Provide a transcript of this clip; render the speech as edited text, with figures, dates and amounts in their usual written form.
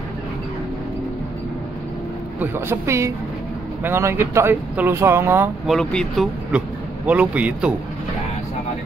Wih, kok sepi. Meng ono iki tok 39 87. Loh, 87. Biasa kali.